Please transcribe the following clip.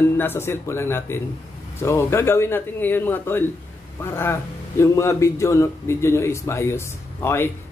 Nasa cellphone lang natin. So gagawin natin ngayon mga tol para yung mga video nyo is maayos. Okay?